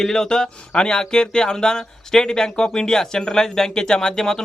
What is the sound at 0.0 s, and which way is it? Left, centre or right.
Speech, centre.